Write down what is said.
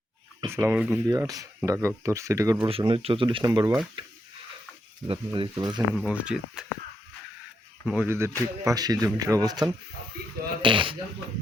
আসসালামু আলাইকুম ভিউয়ার্স, ঢাকা উত্তর সিটি কর্পোরেশনের 44 নম্বর ওয়ার্ড। আপনারা দেখতে পাচ্ছেন মসজিদ, মসজিদের ঠিক পাশেই জমিটির অবস্থান।